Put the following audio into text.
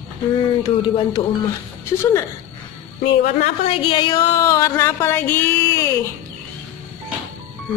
Tuh dibantu Oma. Susun nak. Nih, warna apa lagi? Ayo, warna apa lagi?